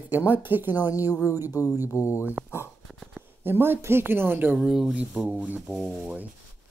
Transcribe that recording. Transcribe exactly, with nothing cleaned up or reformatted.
Am I picking on you, Rudy Booty Boy? Am I picking on the Rudy Booty Boy?